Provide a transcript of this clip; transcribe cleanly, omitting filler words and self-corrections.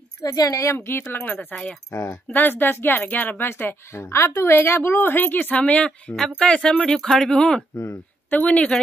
जन यम गीत लगना था साया। 10-10 11-11 बजते। अब तो होएगा बोलो है कि समय अब कै समय खड़ भी हूँ। तो वो नहीं।